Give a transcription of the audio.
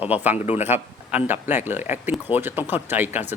เรามาฟังกันดูนะครับ อันดับแรกเลย acting coach จะต้องเข้าใจการแส